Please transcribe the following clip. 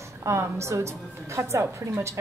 So it cuts out pretty much